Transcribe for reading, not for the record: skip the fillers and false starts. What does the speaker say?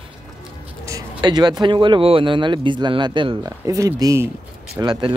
Eje batho ba nyako le bona, na le busy la latella every day le latella.